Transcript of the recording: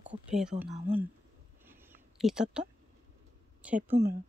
커피에서 나온 있었던 제품을.